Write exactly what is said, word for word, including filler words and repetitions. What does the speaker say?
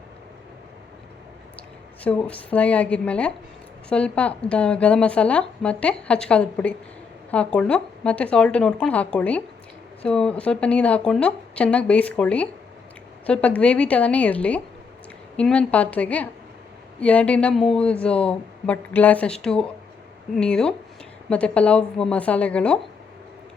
So fry ಆಗಿದ್ಮೇಲೆ ಸ್ವಲ್ಪ the garam masala ಮತ್ತು ಅಚ್ಕಾರದ ಪುಡಿ ಹಾಕ್ಕೊಂಡು ಮತ್ತು ಸಾಲ್ಟು ನೋಡ್ಕೊಂಡು ಹಾಕ್ಕೊಳ್ಳಿ. ಸೊ ಸ್ವಲ್ಪ ನೀರು ಹಾಕ್ಕೊಂಡು ಚೆನ್ನಾಗಿ ಬೇಯಿಸ್ಕೊಳ್ಳಿ. ಸ್ವಲ್ಪ ಗ್ರೇವಿ ಥರನೇ ಇರಲಿ. ಇನ್ನೊಂದು ಪಾತ್ರೆಗೆ ಎರಡರಿಂದ ಮೂರು ಬಟ್ ಗ್ಲಾಸಷ್ಟು ನೀರು ಮತ್ತು ಪಲಾವ್ ಮಸಾಲೆಗಳು.